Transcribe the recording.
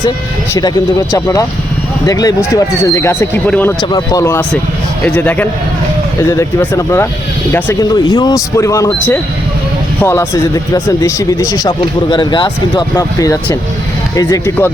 সেটা কিন্তু হচ্ছে আপনারা দেখলেই বুঝতে পারতেছেন যে গাছে কি পরিমাণ হচ্ছে আপনার ফলন আছে। এই যে দেখেন, এই যে দেখতে পাচ্ছেন আপনারা, গাছে কিন্তু হিউজ পরিমাণ হচ্ছে ফল আছে। যে দেখতে পাচ্ছেন দেশি বিদেশি সকল প্রকারের গাছ কিন্তু আপনারা পেয়ে যাচ্ছেন। এই যে একটি।